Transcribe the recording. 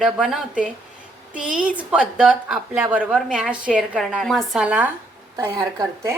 बनवते तीच पद्धत आपल्याबरोबर मी आज शेअर करणार. मसाला तयार करते.